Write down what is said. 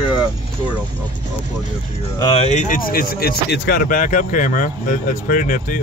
Cord, I'll plug it up to your. It's got a backup camera. That's pretty nifty.